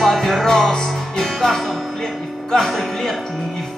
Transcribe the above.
Папирос, и в каждой клетке, и в